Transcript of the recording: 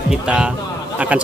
Kita akan.